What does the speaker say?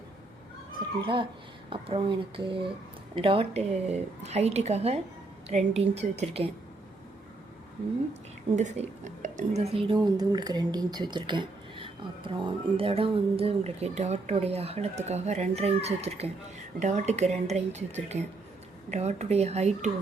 சரிங்களா? அப்புறம் எனக்கு டாட்டு ஹைட்டுக்காக 2 இன்ச்சு வச்சுருக்கேன். இந்த சைடும் வந்து உங்களுக்கு 2 இன்ச்சு வச்சுருக்கேன். அப்புறம் இந்த இடம் வந்து உங்களுக்கு டாட்டோடைய அகலத்துக்காக 2.5 இன்ச்சு வச்சுருக்கேன். டாட்டுக்கு 2.5 இன்ச்சு வச்சுருக்கேன். டாட்டுடைய ஹைட்டு.